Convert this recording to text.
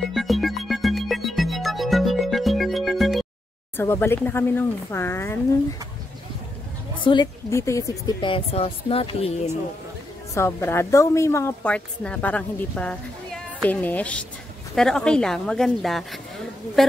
So, babalik na kami ng van. Sulit dito yung 60 pesos, no, Tin? Sobra. Though may mga parts na parang hindi pa finished. Pero okay lang, maganda. Pero